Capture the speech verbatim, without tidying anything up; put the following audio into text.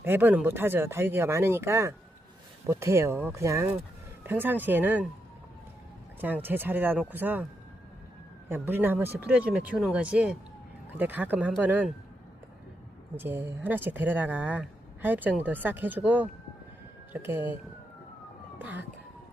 매번은 못하죠. 다육이가 많으니까 못해요. 그냥 평상시에는 그냥 제 자리에다 놓고서 그냥 물이나 한 번씩 뿌려주며 키우는 거지. 근데 가끔 한 번은 이제 하나씩 데려다가 하엽 정리도 싹 해주고 이렇게 딱.